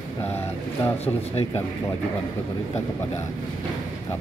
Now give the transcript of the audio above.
Nah, kita selesaikan kewajiban pemerintah kepada.